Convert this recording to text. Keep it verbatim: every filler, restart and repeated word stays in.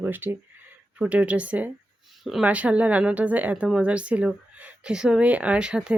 গোষ্ঠী ফুটে উঠেছে। মাশাআল্লাহ, রান্নাটা যে এত মজার ছিল। খিচুড়ি আর সাথে।